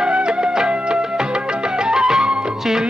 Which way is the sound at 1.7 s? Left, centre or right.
Right.